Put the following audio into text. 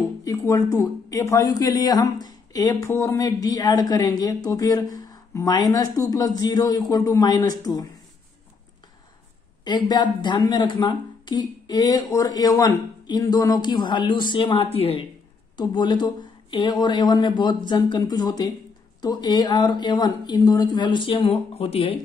Equal to A5 के लिए हम A4 में D add करेंगे तो फिर -2 plus 0 equal to -2। एक बात ध्यान में रखना कि A और A1 इन दोनों की वैल्यू सेम आती है, तो बोले तो A और A1 में बहुत जन कंफ्यूज होते, तो A और A1 इन दोनों की वैल्यू सेम होती है।